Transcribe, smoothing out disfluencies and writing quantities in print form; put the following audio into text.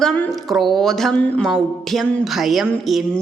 ക്രോധം, മൗഢ്യം, ഭയം.